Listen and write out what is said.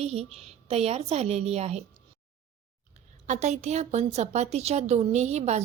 ही तयार झालेली आहे. आता इथे आपण चपातीच्या दोन्हीही बाजू.